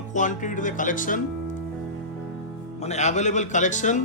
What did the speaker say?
কোয়ান্টিটিতে collection, মানে available collection.